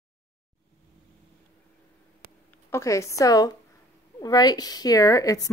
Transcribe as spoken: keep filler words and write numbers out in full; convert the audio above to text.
Okay, so right here it's